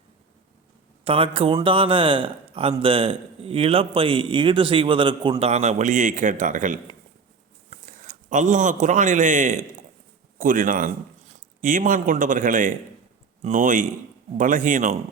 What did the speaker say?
தனக்கு உண்டான அந்த இழப்பை ஈடு செய்வதற்குண்டான வழியை கேட்டார்கள். அல்லாஹ் குர்ஆனிலே கூறினான், ஈமான் கொண்டவர்களே, நோய், பலகீனம்,